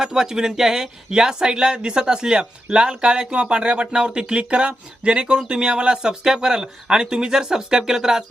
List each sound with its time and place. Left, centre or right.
0.0 s speech: centre